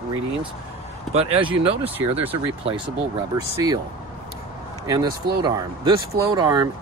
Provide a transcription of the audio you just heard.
Readings. But as you notice here, there's a replaceable rubber seal and this float arm. This float arm